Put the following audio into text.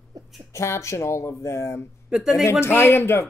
caption all of them. But then they wouldn't tie them to